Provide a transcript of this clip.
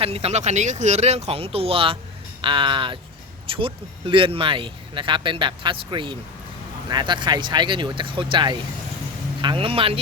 คันนี้สำหรับคันนี้ก็คือเรื่องของตัว ชุดเรือนใหม่นะครับ เป็นแบบ touch screen นะถ้าใครใช้กันอยู่จะเข้าใจ ถังน้ำมัน